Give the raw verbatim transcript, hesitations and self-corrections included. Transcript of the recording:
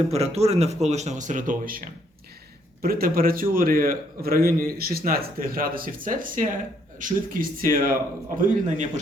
Температури навколишнього середовища. При температурі в районі шістнадцяти градусів Цельсія швидкість вивільнення.